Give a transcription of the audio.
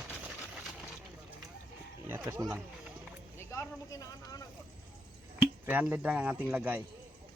I-atras mo lang. 300 lang ang ating lagay.